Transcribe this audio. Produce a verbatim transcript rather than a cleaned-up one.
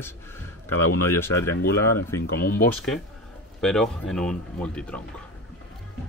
Cada uno de ellos sea triangular, en fin, como un bosque, pero en un multitronco.